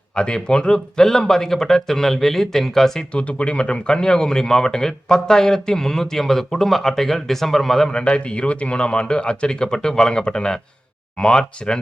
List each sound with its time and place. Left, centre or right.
0.2 s speech: centre
3.2 s speech: left; by 7.9 s centre
7.9 s a man's voice: centre